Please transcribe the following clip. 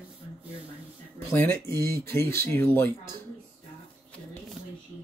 Planet E KC Light.